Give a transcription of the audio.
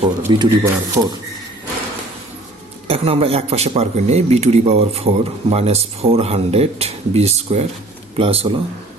Four b to the power four. এখন আমরা এক পাশে পার করে নিই। B to the power four minus 400 b square plus হলো।